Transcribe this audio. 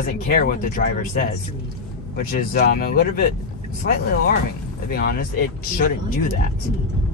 Doesn't care what the driver says, which is a little bit slightly alarming, to be honest. It shouldn't do that.